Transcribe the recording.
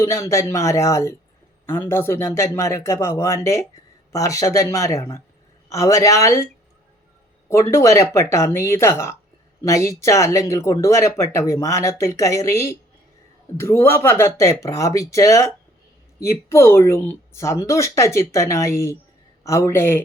സുനന്ദന്മാരാൽ, നന്ദസുനന്ദന്മാരൊക്കെ ഭഗവാന്റെ പാർഷദന്മാരാണ്, അവരാൽ കൊണ്ടുവരപ്പെട്ട നീതക നയിച്ച അല്ലെങ്കിൽ കൊണ്ടുവരപ്പെട്ട വിമാനത്തിൽ കയറി ധ്രുവപദത്തെ പ്രാപിച്ച് ഇപ്പോഴും സന്തുഷ്ടചിത്തനായി അവിടെ.